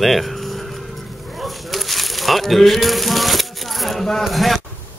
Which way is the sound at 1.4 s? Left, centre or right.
Centre.